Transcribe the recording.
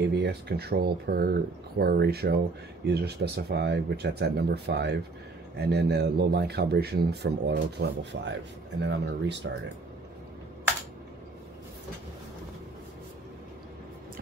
AVS control per core ratio, user specified, which that's at number 5, and then the load line calibration from oil to level 5. And then I'm going to restart it.